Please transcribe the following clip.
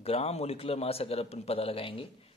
Gram molecular mass अगर अपन पता लगाएंगे।